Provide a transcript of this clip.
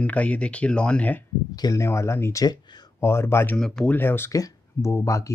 इनका ये देखिए लॉन है खेलने वाला नीचे, और बाजू में पूल है उसके, वो बाकी।